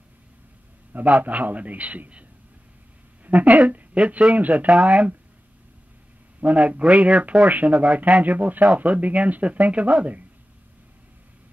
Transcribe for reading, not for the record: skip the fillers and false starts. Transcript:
about the holiday season. It seems a time when a greater portion of our tangible selfhood begins to think of others.